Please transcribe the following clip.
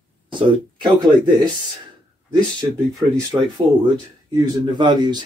So calculate this. This should be pretty straightforward using the values.